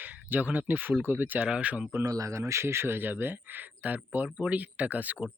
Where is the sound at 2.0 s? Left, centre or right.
Right.